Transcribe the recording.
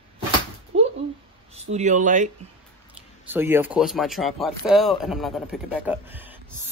Woo-oo. Studio light. So yeah, of course my tripod fell and I'm not gonna pick it back up.